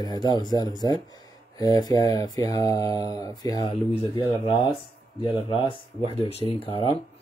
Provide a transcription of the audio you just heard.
هذا غزال غزال. فيها لويزه ديال الراس 21 carats.